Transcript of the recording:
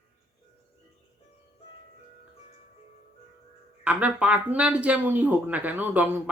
আপনার পার্টনার যেমনই হোক না কেন,